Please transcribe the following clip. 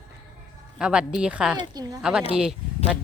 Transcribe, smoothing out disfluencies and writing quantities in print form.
เอาหวัดดีค่ะ เอาหวัดดีหวัด